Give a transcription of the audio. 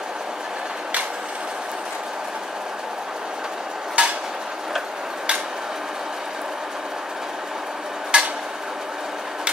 (no speech)